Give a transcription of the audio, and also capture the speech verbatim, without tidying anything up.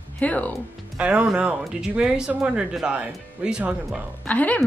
Who? I don't know. Did you marry someone or did I? What are you talking about? I didn't.